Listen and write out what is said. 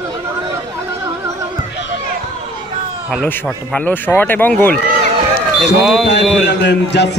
ভালো শট, ভালো শট এবং গোল, এবং গোল।